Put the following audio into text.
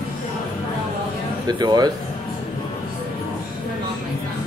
Pharrell Williams. The Doors. My mom likes that.